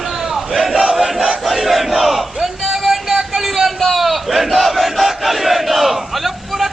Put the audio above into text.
വേണ്ട വേണ്ട കളി വേണ്ട. വേണ്ട വേണ്ട കളി വേണ്ട. വേണ്ട വേണ്ട കളി വേണ്ട. മലപ്പുറം.